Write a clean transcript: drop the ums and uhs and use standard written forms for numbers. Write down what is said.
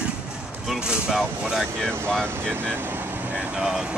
A little bit about what I get, why I'm getting it, and